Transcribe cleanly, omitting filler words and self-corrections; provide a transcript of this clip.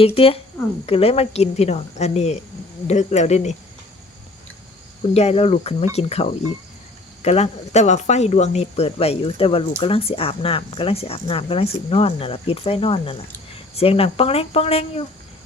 อีกติ ก็เลยมากินพี่น้อง อันนี้ดึกแล้วเด้นี่ คุณยายลาวลุกขึ้นมากินข้าวอีก กำลัง แต่ว่าไฟดวงนี้เปิดไว้อยู่ แต่ว่าลูกกำลังสิอาบน้ำ กำลังสิอาบน้ำ กำลังสินอนนั่นล่ะ ปิดไฟนอนนั่นล่ะ เสียงดังป้องแลงป้องแลงอยู่